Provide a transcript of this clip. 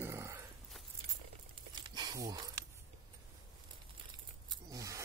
Фу.